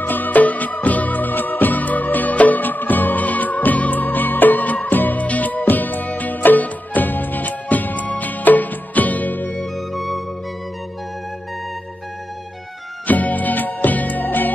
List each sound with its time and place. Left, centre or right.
0.0 s music: left
9.8 s music: centre
13.0 s music: left